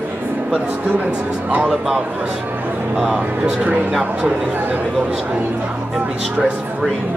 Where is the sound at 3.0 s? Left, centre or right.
Right.